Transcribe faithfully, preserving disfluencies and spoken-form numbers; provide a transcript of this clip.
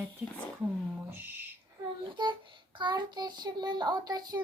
Lateks kummuş. Hem de kardeşimin odasında.